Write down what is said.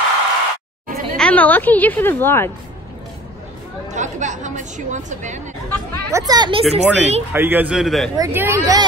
Emma, what can you do for the vlog? Talk about how much she wants a banner. What's up, Mr. Good morning. C? How you guys doing today? We're doing good.